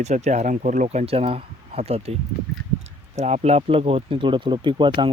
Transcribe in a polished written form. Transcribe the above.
ते हरामखोर लोकांच्या ना हातात आहे. तर आपलं आपलं होत नाही, थोडं थोडं पिकवा चांगलं.